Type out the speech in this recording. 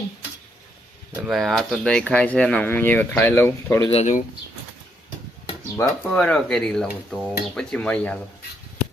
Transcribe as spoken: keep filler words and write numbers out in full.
તો ભાઈ, આ તો દહીં ખાય છે ને હું એ ખાઈ લઉં થોડું જાજુ, બપોરો કરી લઉં, તો પછી મળી. હાલો.